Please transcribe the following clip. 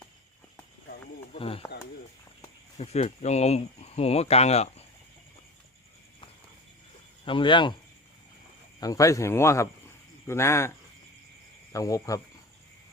กลางมุ้งบ่กลางอยู่ คือต้องเอาหมูมากลางแล้ว ทำเลี้ยง ทางไฟเสียงงัวครับ อยู่หน้า ทางงบครับ